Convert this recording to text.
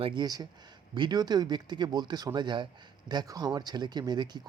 গিয়েছে। ভিডিওতে ওই ব্যক্তিকে বলতে শোনা যায়, দেখো আমার ছেলেকে মেরে কি।